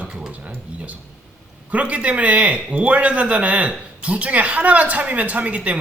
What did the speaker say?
만족해버리잖아요, 이 녀석. 그렇기 때문에 OR 연산자는 둘 중에 하나만 참이면 참이기 때문에.